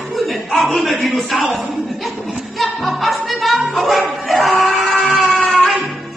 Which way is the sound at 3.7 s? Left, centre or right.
Centre.